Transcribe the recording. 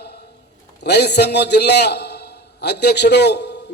రైతు సంఘం జిల్లా అధ్యక్షుడు.